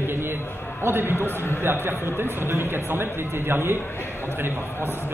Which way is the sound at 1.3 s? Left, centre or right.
Left.